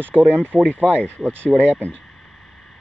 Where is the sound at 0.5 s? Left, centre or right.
Centre.